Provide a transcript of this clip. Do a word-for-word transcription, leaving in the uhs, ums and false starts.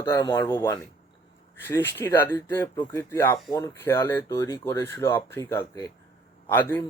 মর্মবাণী। সৃষ্টির আদিতে প্রকৃতি আপন খেয়ালে তৈরি করেছিল আফ্রিকাকে। আদিম।